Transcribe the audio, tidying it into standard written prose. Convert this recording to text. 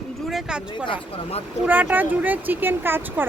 জুড়ে কাজ করা, পুরাটা জুড়ে চিকেন কাজ করা।